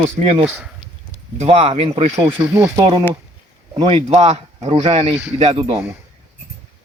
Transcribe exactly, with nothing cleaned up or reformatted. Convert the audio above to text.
Плюс-мінус два. Він пройшовся в одну сторону, ну і два гружений йде додому.